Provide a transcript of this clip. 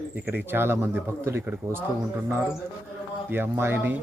ఇక్కడికి చాలామంది భక్తులు ఇక్కడికి వస్తూ ఉంటున్నారు. ఈ అమ్మాయిని.